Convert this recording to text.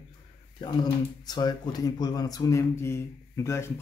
Die anderen zwei Proteinpulver dazu nehmen, die im gleichen